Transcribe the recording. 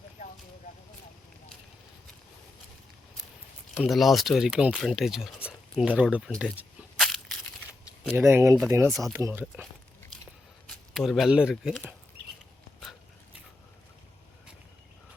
அந்த லாஸ்ட் வரைக்கும் ஃப்ரண்டேஜ் வரும் சார். இந்த ரோடு ஃப்ரண்டேஜ். இடம் எங்கன்னு பார்த்தீங்கன்னா சாத்தனூர். ஒரு வெள்ளம் இருக்குது.